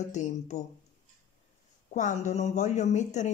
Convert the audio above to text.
Tempo. Quando non voglio mettere.